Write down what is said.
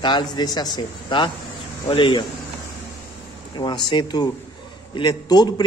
Detalhes desse assento, tá? Olha aí, ó. É um assento, ele é todo